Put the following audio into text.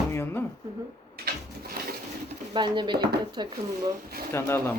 Bunun yanında mı? Hı hı. Benle birlikte takım bu. Bir tane daha.